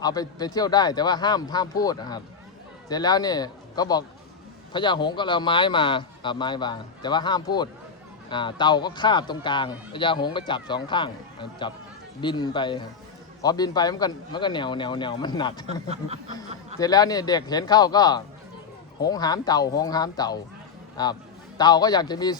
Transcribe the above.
เอาไปเที่ยวได้แต่ว่าห้ามพูดนะครับ เสร็จแล้วนี่ก็บอก พญาหงส์ก็เอาไม้มาไม้มาแต่ว่าห้ามพูด เต่าก็คาบตรงกลางพญาหงส์ก็จับสองข้างจับบินไปครับพอบินไปมันก็แนวแนวแนวมันหนัก เสร็จแล้วนี่เด็กเห็นเข้าก็ หงหามเต่าหงหามเต่า ครับเต่าก็อยากจะมี